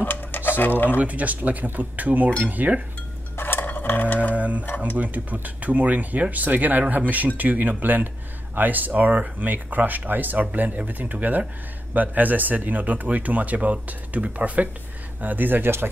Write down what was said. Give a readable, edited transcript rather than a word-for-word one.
So I'm going to just put two more in here, and I'm going to put two more in here. So again, I don't have machine to blend ice or make crushed ice or blend everything together. But as I said, don't worry too much about to be perfect. These are just like